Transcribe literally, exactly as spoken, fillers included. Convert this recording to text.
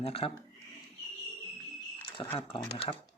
นะครับ สภาพกล่องนะครับ